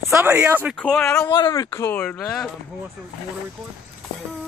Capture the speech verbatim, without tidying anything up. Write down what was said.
Somebody else record. I don't want to record, man. Um, who wants to? You want to record?